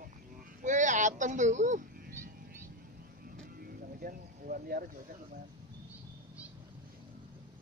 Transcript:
Weh, ateng tuh. Kemudian hewan liar juga lumayan.